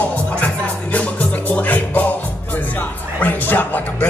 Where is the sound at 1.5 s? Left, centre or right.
Left.